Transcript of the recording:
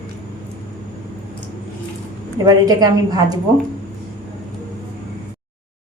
এবার এটাকে আমি ভাজবো।